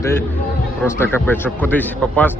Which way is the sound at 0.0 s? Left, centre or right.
Centre.